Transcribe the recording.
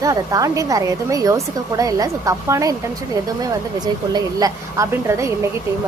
அதை தாண்டி வேற எதுவுமே யோசிக்க கூட இல்லை. ஸோ தப்பான இன்டென்ஷன் எதுவுமே வந்து விஜய்க்குள்ள இல்லை அப்படின்றத இன்னைக்கு டீம்.